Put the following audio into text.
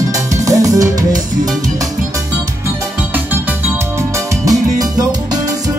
Peine perdue. Il est temps de se